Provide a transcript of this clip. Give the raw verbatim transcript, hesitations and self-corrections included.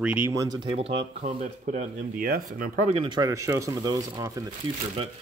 three D ones that Tabletop Combat's put out in M D F, and I'm probably gonna try to show some of those off in the future. But